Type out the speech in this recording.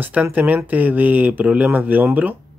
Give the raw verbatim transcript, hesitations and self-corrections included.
Constantemente de problemas de hombro.